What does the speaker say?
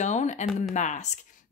And the mask.